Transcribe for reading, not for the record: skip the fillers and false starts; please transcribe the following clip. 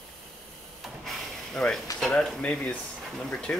All right, so that maybe is number 2.